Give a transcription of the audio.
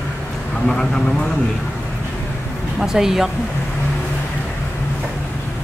Nggak makan sampai malam nih. Masa iya?